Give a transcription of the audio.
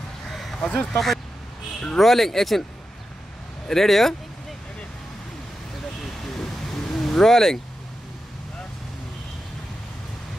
हजुर तपाईँ। Rolling action ready हो? रोलिङ।